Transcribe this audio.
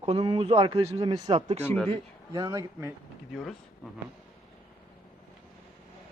Konumumuzu arkadaşımıza mesaj attık. Gönderdik. Şimdi yanına gitmeye gidiyoruz. Hı.